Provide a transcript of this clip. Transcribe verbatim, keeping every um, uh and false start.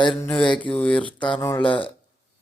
രൂപയ്ക്ക് ഉയർത്താനുള്ള.